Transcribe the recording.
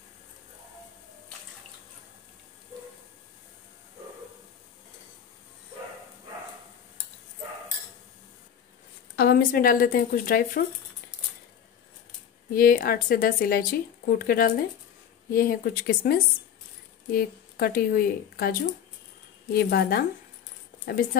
अब हम इसमें डाल देते हैं कुछ ड्राई फ्रूट। ये 8 से 10 इलायची कूट के डाल दें। ये है कुछ किशमिश, ये कटी हुई काजू, ये बादाम। अब इस